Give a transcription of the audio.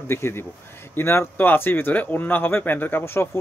দেখিয়ে দিব। ইনার তো আছেই ভিতরে, ওড়না হবে প্যান্টের কাপড় সহ।